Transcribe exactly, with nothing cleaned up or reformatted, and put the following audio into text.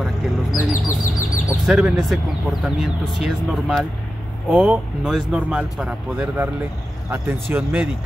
Para que los médicos observen ese comportamiento, si es normal o no es normal, para poder darle atención médica.